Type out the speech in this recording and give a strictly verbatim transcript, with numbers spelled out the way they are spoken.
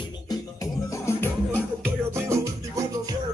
Estoy activo veinticuatro siete.